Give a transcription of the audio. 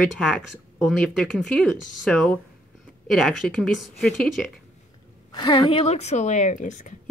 Attacks only if they're confused. So it actually can be strategic. He looks hilarious.